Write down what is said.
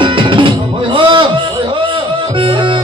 ભાઈ હા.